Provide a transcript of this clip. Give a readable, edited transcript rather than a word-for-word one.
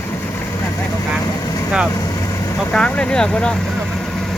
นั่นได้เขากลาง ครับ ข้าวกลางมันได้เนื้อกว่าเนาะ